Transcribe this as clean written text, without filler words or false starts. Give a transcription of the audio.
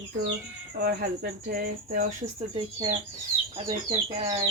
কিন্তু আমার হাজব্যান্ডে অসুস্থ দেখে আমি একটা।